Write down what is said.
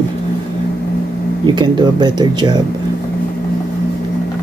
You can do a better job.